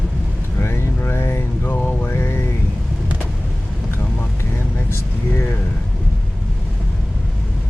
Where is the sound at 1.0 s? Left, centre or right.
Left.